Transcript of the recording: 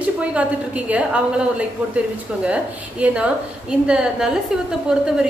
போய் காத்துட்டு இருக்கீங்க, அவங்களாம் ஒரு லைக் போட்டு தெரிவிச்சுக்கோங்க. ஏன்னா இந்த நல்ல சிவத்தை பொறுத்த வரைக்கும்.